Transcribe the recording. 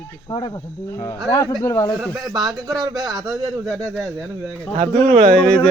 কটা কথা দুই রাত বলে ভালো হতো। বাঘ করে আর আতা দিয়ে যেটা যায় যেন হয়ে গেছে। আর দূর বেড়া এই যে।